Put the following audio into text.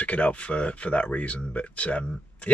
Took it out for that reason. But